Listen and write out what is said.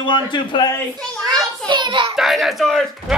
Want to play? Dinosaurs!